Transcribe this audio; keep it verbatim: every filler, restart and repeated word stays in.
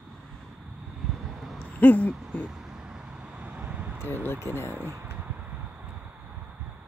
They're looking at me.